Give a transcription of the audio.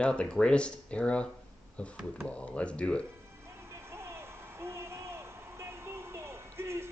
Out the greatest era of football. Let's do it.